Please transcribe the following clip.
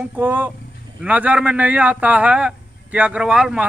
को नजर में नहीं आता है कि अग्रवाल।